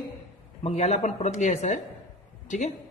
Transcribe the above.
मग याला आपण परत लिहायचं आहे, ठीक आहे.